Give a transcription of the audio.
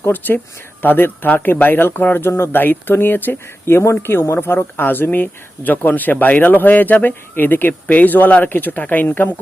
করছে, তাকে ভাইরাল করার জন্য দায়িত্ব নিয়েছে। এমনকি উমর ফারুক আজমি যখন সে ভাইরাল হয়ে যাবে, এদিকে পেজওয়ালার কিছু টাকা ইনকাম।